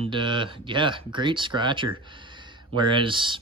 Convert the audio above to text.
And yeah, great scratcher. Whereas